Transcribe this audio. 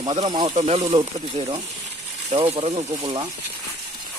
மதுரை மாவட்டம் மேலூரில் உற்பத்தி செய்கிறோம். தேவைப்படுறவங்க கூப்பிடலாம்.